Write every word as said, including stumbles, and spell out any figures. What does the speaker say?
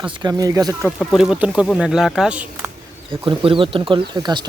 আজকে আমি এই গাছের টবটা পরিবর্তন করব। মেঘলা আকাশ, এখনই পরিবর্তন করলে গাছটা।